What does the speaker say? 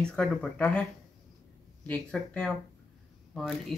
इसका दुपट्टा है, देख सकते हैं आप। और।